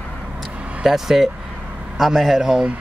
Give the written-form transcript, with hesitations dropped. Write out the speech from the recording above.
That's it. I'ma head home.